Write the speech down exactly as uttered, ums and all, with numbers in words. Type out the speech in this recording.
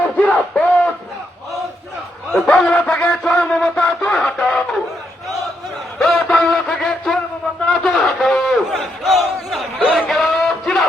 জিন্দাবাদ। বাংলা থেকে চোর মমতা দূর হটাও, বাংলা থেকে চোর মমতা দূর হটাও। ইনকিলাব।